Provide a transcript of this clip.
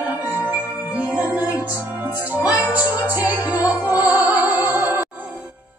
Be a knight, it's time to take your vow.